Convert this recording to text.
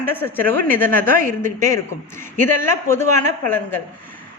சச்சரவு நிதனதம் இருந்துக்கிட்டே இருக்கும். இதெல்லாம் பொதுவான பலன்கள்.